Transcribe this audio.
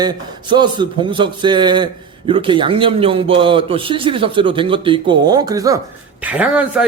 소스 봉석쇠, 이렇게 양념용 뭐 또 실실이 석쇠로 된 것도 있고, 그래서 다양한.